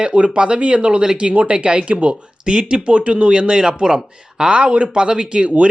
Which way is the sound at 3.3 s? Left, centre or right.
Right.